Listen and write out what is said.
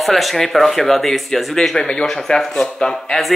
A feleségem éppen rakja be a Davis ugye az ülésbe, én meg gyorsan felfutottam ezért.